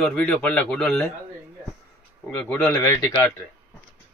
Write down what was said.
ஒரு வீடியோ பண்ணல குடோனில், உங்களுக்கு குடோனில் வெரைட்டி காட்டுறேன்.